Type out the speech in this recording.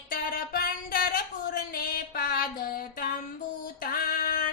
તર પંઢરપુરને પાદર તંબુ તાણ.